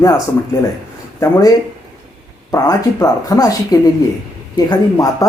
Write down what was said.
असं म्हटलेलं आहे. त्यामुळे प्राणाची प्रार्थना अशी केलेली आहे की एखादी माता.